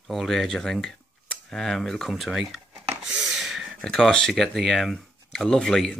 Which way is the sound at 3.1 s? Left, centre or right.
Centre.